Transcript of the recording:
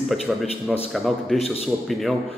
Ativamente do nosso canal, que deixe a sua opinião.